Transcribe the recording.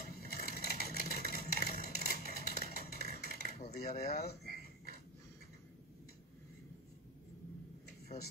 For Villarreal. First.